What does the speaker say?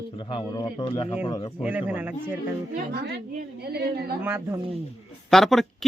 আমরা অত লেখাপড়া। 11 লাগছে এর কাছে মাধ্যমিক। তারপর কি?